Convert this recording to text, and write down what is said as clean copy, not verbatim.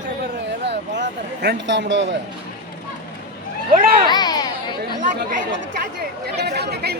Front ತಗೊಂಬಿಡೋದ.